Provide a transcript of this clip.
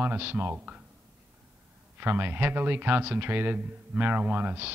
Smoke from a heavily concentrated marijuana.